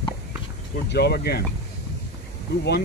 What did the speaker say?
Good job again. Do one.